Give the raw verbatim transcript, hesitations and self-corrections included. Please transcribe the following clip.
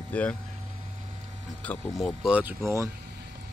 There, a couple more buds are growing.